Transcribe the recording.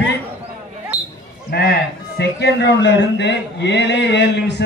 Second ரவுண்ட்ல இருந்து 7 நிமிஷம்.